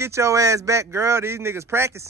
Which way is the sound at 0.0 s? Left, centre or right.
Centre.